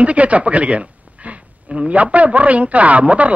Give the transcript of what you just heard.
అందుకే చెప్పగలిగాను. మీ అబ్బాయి బుర్ర ఇంకా ముదర.